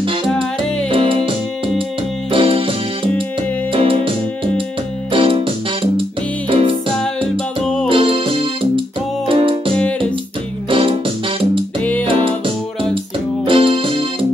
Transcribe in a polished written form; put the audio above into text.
Cantaré, mi Salvador, porque eres digno de adoración.